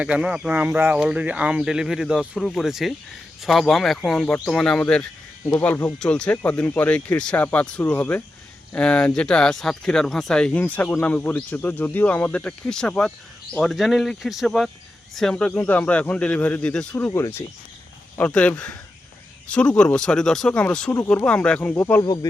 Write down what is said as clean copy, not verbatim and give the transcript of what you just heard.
কেন আপনার আমরা অলরেডি আম ডেলিভারি দেওয়া শুরু করেছি। সব আম এখন বর্তমানে আমাদের গোপালভোগ চলছে, কদিন পরে ক্ষীরসাপাত শুরু হবে, যেটা সাতক্ষীরার ভাষায় হিমসাগর নামে পরিচিত। যদিও আমাদেরটা ক্ষীরসাপাত, অরিজিনালি ক্ষীরসাপাত, সে আমটা কিন্তু আমরা এখন ডেলিভারি দিতে শুরু করেছি। অতএব শুরু করব, সরি দর্শক, আমরা শুরু করব। আমরা এখন গোপালভোগ।